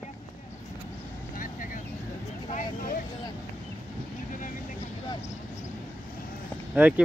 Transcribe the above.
কি?